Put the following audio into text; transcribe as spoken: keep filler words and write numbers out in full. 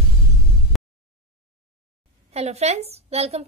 Hello friends, welcome.